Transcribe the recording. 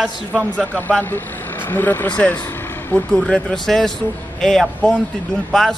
Vamos acabando no retrocesso, porque o retrocesso é a ponte de um passo.